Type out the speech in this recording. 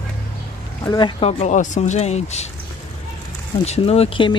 Olha o Hercoglossum, gente. Continua aqui me